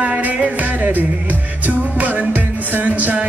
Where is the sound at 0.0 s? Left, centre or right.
Right.